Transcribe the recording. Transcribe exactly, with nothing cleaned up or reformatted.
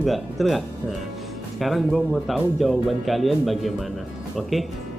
Betul nggak? Nah, sekarang gue mau tahu jawaban kalian bagaimana. Oke?